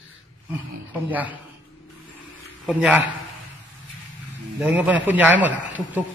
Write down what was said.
พ่นยา พ่นยา เดินเข้าไปพ่นยาให้หมดอ่ะทุก